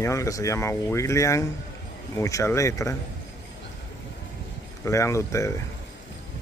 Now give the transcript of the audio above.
Que se llama William, mucha letra. Léanlo ustedes.